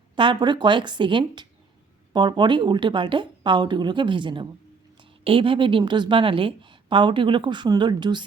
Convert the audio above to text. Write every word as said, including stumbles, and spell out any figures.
তারপরে কয়েক সেকেন্ড পরপরই উল্টে পাল্টে পাউরুটিগুলোকে ভেজে নেব। এইভাবে ডিম টোস্ট বানালে পাউরুটিগুলো খুব সুন্দর জুসি।